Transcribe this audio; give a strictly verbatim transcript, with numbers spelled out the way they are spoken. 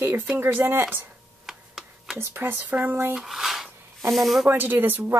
Get your fingers in it. Just press firmly. And then we're going to do this right.